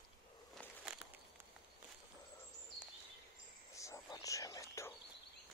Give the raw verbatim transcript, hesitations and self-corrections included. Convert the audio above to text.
Zobaczymy tu.